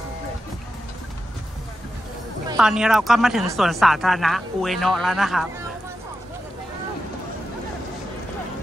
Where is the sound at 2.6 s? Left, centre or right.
Centre.